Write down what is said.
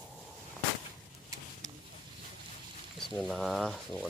Bismillah, semoga.